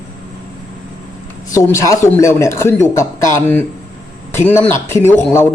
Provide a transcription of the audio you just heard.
ซูมช้าซูมเร็วเนี่ยขึ้นอยู่กับการ ทิ้งน้ำหนักที่นิ้วของเรา